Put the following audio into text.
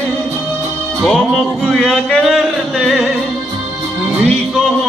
Cómo fui a quererte, ni cómo.